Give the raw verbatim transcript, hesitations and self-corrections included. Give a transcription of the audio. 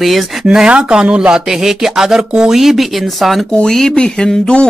नया कानून लाते हैं कि अगर कोई भी इंसान, कोई भी हिंदू।